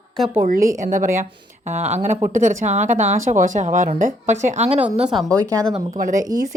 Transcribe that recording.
ഒക്കെ പൊള്ളി, എന്താ പറയുക, അങ്ങനെ പൊട്ടിത്തെറിച്ച് ആകെ നാശകോശമാവാറുണ്ട്. പക്ഷേ അങ്ങനെ ഒന്നും സംഭവിക്കാതെ നമുക്ക് വളരെ ഈസി.